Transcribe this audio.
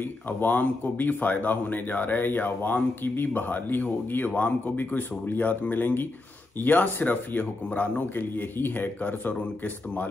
अवाम को भी फ़ायदा होने जा रहा है या अवाम की भी बहाली होगी, अवाम को भी कोई सहूलियात मिलेंगी, या सिर्फ ये हुक्मरानों के लिए ही है कर्ज़ और उनके इस्तेमाल?